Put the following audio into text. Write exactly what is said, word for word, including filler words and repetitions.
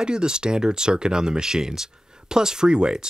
I do the standard circuit on the machines, plus free weights.